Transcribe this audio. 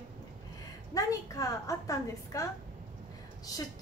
何かあったんですか？出